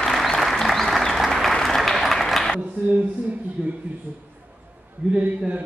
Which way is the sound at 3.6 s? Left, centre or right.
Right.